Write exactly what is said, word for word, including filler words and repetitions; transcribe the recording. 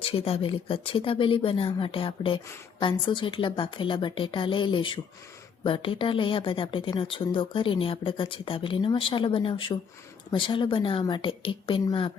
કચ્છી દાબેલી. કચ્છી દાબેલી બનાવવા માટે આપણે પાંચસો જેટલા બાફેલા બટેટા લઈ લઈશું. બટેટા લયા બાદ આપણે તેનો છુંદો કરીને આપણે કચ્છી દાબેલીનો મસાલો બનાવશું. મસાલો બનાવવા માટે એક પેનમાં.